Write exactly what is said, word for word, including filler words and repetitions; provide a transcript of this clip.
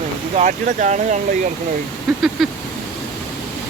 ഇത് ആട്ടിയുടെ ചാണകമാണല്ലോ ഈ കിടക്കണത്.